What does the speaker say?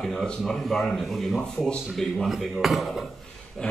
You know, it's not environmental. You're not forced to be one thing or another.